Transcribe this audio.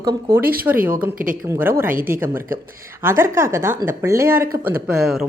கோடீஸ்வர யோகம் கிடைக்குங்கிற ஒரு ஐதீகம் இருக்குது. அதற்காக தான் இந்த பிள்ளையாருக்கு அந்த.